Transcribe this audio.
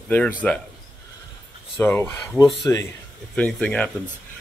There's that. So we'll see if anything happens.